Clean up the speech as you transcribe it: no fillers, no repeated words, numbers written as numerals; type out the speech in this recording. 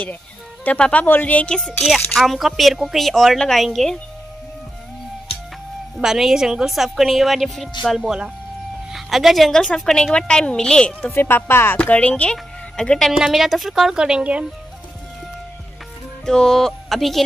तो पापा बोल रहे हैं कि ये आम का पेड़ को कहीं और लगाएंगे बाद में, ये जंगल साफ करने के बाद या फिर कल बोला। अगर जंगल साफ करने के बाद टाइम मिले तो फिर पापा करेंगे, अगर टाइम ना मिला तो फिर कल करेंगे। तो अभी के।